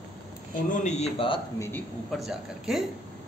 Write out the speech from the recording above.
उन्होंने ये बात मेरी ऊपर जाकर के।